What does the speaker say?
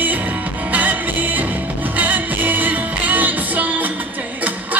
And me, and me, and someday.